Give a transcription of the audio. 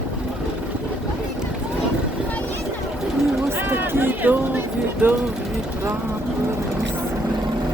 І ось такий довгий-довгий прапор.